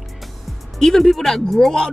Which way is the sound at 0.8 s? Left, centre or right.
Centre.